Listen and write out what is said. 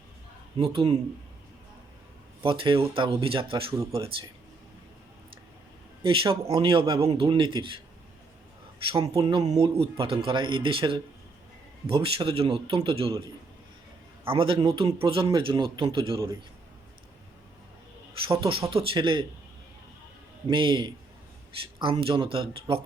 নতুন পথেও তার অভিযাত্রা শুরু করেছে। এইসব অনিয়ম এবং দুর্নীতির সম্পূর্ণ মূল উৎপাটন করা এই দেশের ভবিষ্যতের জন্য অত্যন্ত জরুরি, আমাদের নতুন প্রজন্মের জন্য অত্যন্ত জরুরি। শত শত ছেলে মেয়ে আমজনতার রক্ত।